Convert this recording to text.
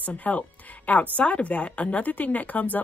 Some help. Outside of that, another thing that comes up